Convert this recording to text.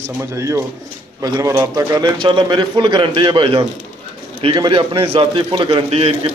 समझ आई हो भाईजान, वो राब्ता कर लें। इंशाल्लाह मेरी फुल गारंटी है भाईजान, ठीक है, मेरी अपनी ज़ाती फुल गारंटी है इनकी।